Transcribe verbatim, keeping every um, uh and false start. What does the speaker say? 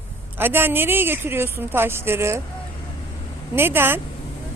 Aden, nereye götürüyorsun taşları? Neden?